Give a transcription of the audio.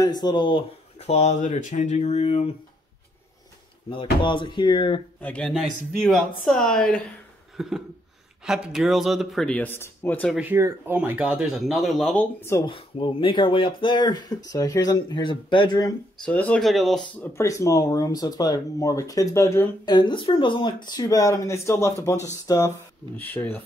Nice little closet or changing room. Another closet here. Again, nice view outside. Happy girls are the prettiest. What's over here? Oh my God, there's another level. So we'll make our way up there. So here's a bedroom. So this looks like a pretty small room. So it's probably more of a kid's bedroom. And this room doesn't look too bad. I mean, they still left a bunch of stuff. Let me show you the